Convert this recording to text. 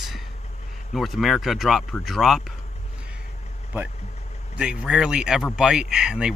North America drop per drop, but they rarely ever bite and they